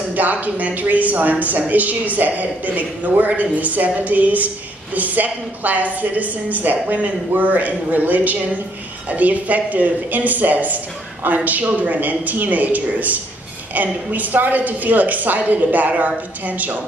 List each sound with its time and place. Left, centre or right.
0.1 s speech: right